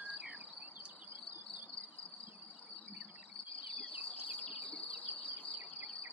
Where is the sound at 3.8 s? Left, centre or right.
Right.